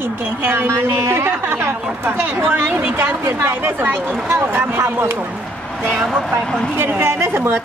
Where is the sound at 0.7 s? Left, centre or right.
Right.